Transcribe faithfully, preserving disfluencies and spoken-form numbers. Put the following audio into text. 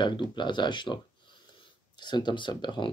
Duplázásnak. Szerintem szebben hangzik.